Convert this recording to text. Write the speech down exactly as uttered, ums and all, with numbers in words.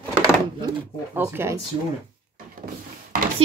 Vediamo un po' la Ok. situazione. Sì.